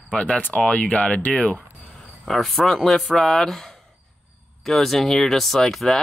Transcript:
But that's all you gotta do. Our front lift rod goes in here just like that.